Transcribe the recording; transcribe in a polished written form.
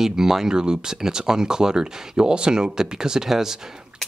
Minder loops, and it's uncluttered. You'll also note that because it has